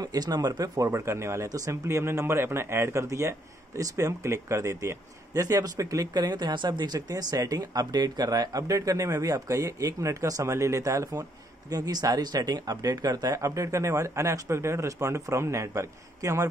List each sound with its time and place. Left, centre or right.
0.0 s speech: right
0.8 s speech: right
7.1 s speech: right